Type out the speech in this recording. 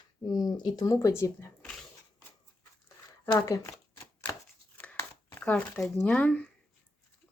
І тому подібне. Раки. Карта дня.